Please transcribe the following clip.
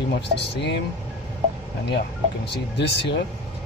Much the same. And yeah, you can see this here.